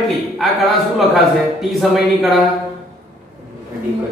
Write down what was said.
આ કળા શું લખાશે? ટી સમયની કળા.